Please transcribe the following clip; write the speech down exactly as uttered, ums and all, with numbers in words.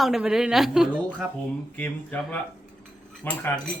องเดี๋ยวไปด้วยนะ รู้ครับ ผมเกมจับละ มันขาดที่